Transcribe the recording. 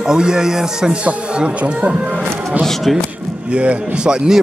Oh yeah, the same stuff as the jumper. That's strange. Yeah, it's like near.